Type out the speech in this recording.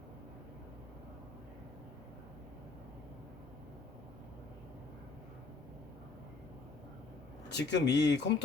지금 이 컴퓨터.